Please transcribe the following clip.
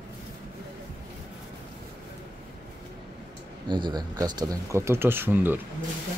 এই যে দেখেন কাজটা দেখেন কতটা সুন্দর।